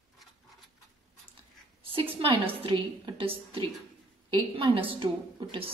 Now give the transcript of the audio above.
6 minus 3, it is 3. 8 minus 2, it is